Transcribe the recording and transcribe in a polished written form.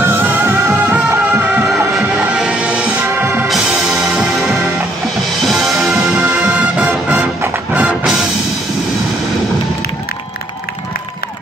(no speech)